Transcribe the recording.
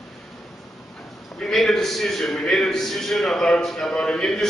We made a decision. We made a decision about an industry.